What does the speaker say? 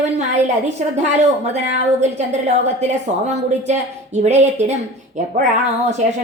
ദേവന്മാരിൽ അതിശ്രദ്ധാലു മൃതനാവുകിൽ ചന്ദ്രലോകത്തിലെ സോമം കുടിച്ച് ഇവിടെ എത്തിടും. എപ്പോഴാണോ ശേഷ.